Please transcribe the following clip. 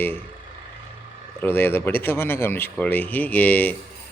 ಹೃದಯದ ಬಡಿತವನ್ನು ಗಮನಿಸ್ಕೊಳ್ಳಿ. ಹೀಗೆ.